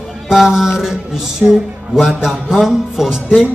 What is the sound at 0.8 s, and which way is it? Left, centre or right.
Music, centre.